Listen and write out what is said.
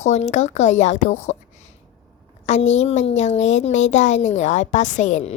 คนก็เกิดอยากทุกคน อันนี้มันยังเล่นไม่ได้100%